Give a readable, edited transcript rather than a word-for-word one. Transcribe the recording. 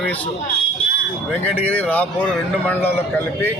Service Venkatagiri, Rapur రెండు మండలాల్లో కలిపి.